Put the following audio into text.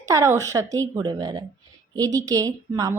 তারা ওর সাথেই ঘুরে বেড়ায়। এদিকে মামুনি।